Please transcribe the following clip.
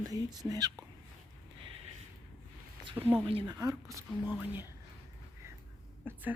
Дають знижку. Сформовані на арку, сформовані. Це.